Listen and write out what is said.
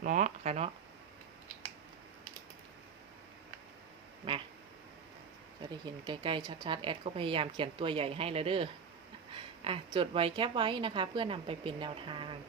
เนาะค่ะเนาะ มา จะได้เห็นใกล้ๆชัดๆแอดก็พยายามเขียนตัวใหญ่ให้แล้วเด้อ อ่ะจดไว้แคปไว้นะคะ เพื่อนำไปเป็นแนวทาง